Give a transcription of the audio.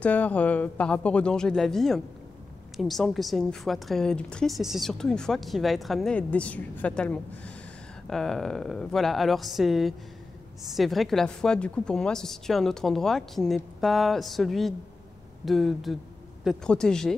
Par rapport au danger de la vie, il me semble que c'est une foi très réductrice et c'est surtout une foi qui va être amenée à être déçue, fatalement. Voilà, alors c'est vrai que la foi, du coup, pour moi, se situe à un autre endroit qui n'est pas celui d'être protégé.